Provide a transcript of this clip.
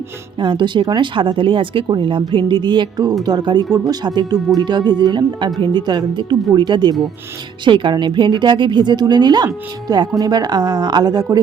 তো সেই কারণে সাদা তেলেই আজকে করে নিলাম। ভেন্ডি দিয়ে একটু তরকারি করব, সাথে একটু বড়িটাও ভেজে নিলাম, আর ভেন্ডির তরকারিতে একটু বড়িটা দেবো, সেই কারণে ভেন্ডিটা আগে ভেজে তুলে নিলাম। তো এখন এবার আলাদা করে।